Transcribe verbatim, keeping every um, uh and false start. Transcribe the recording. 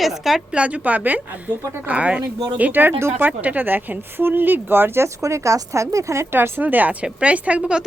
Skirt palazzo পাবেন। আর দোপাট্টাটা আর অনেক বড়। এটার দোপাট্টাটা দেখেন, ফুললি গর্জাস করে কাজ থাকবে, এখানে টার্সেল দেওয়া আছে। প্রাইস থাকবে কত?